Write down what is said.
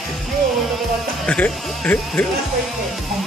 よう覚えとこかった。ラスト1分。